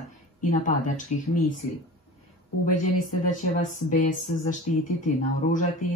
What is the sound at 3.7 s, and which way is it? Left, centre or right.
Speech, left.